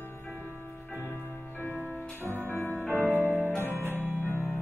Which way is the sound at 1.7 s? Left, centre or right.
Centre.